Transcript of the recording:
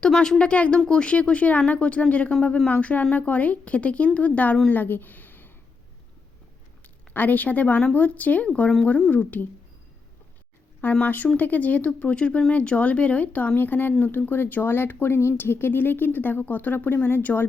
তো মাশরুমটাকে একদম কষিয়ে কষিয়ে রান্না করছিলাম, যেরকমভাবে মাংস রান্না করে, খেতে কিন্তু দারুণ লাগে। আর এর সাথে বানাবো হচ্ছে গরম গরম রুটি। আর মাশরুম থেকে যেহেতু প্রচুর পরিমাণে জল বেরোয়, তো আমি এখানে আর নতুন করে জল অ্যাড করিনি। ঢেকে দিলেই কিন্তু দেখো কতটা পরিমাণে জল।